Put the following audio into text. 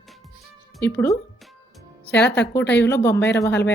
ఇప్పుడు చాలా తక్కువ టైంలో బొంబాయి రవ్వ హల్వా.